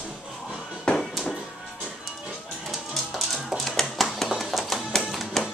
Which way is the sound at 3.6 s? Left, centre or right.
Centre.